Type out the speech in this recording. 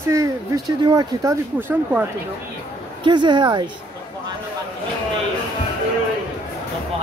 Esse vestidinho aqui tá de custando quanto? R$ 15.